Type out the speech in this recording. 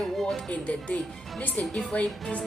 Word in the day. Listen, if you're a business